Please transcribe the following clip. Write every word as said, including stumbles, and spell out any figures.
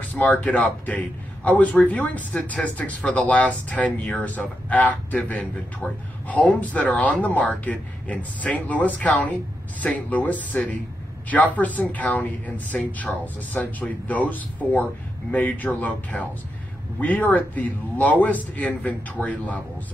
Market update. I was reviewing statistics for the last ten years of active inventory, homes that are on the market in Saint Louis County, Saint Louis City, Jefferson County, and Saint Charles, essentially those four major locales. We are at the lowest inventory levels.